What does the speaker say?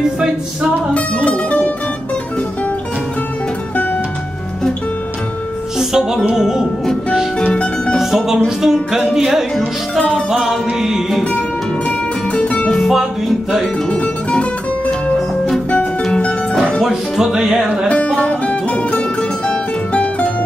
Enfeitiçado. Sob a luz de um candeeiro estava ali o fado inteiro, pois toda ela era fado.